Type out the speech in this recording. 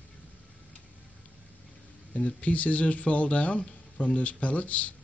And the pieces just fall down from those pellets.